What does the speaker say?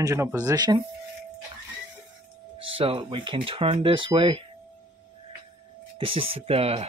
Original position. So we can turn this way. This is the